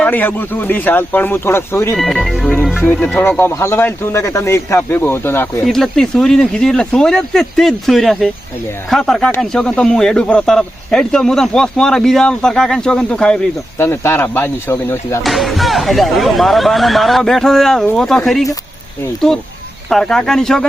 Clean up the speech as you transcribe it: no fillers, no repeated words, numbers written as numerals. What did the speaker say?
પાણી હગું છું ડીશ હાલ, પણ હું થોડોક સોરી સોરી છું એટલે થોડોક આમ હલવાઈલ છું ને કે તને એક થાપ ભેગો હતો નાખો એમ. એટલે તે સોરીને કીધું એટલે સોર્યા જ તે જ સોર્યા છે. અલ્યા. ખા તાર કાકાની શોગન તો હું હેડ ઉપર તરત હેડ તો હું તને પોસ મારા બીજા આલું, તાર કાકાની શોગન તું ખાઈ પરી તો. તને તારા બાની શોખીન ઓછી વાત. એટલે એ તો મારા બાને મારવા બેઠો છે, આ રોવો તો ખરી કે. એ તું તાર કાકાની શોગન.